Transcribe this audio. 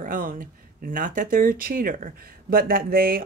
Own. Not that they're a cheater, but that they